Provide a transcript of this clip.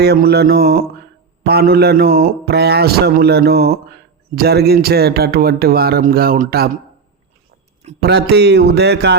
కార్యములను, పనులను, ప్రయాసములను జరిగించేటటువంటి వారంగా ఉంటాం. ప్రతి ఉదయకాల.